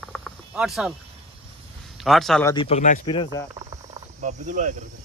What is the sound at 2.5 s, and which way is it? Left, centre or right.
Speech, left.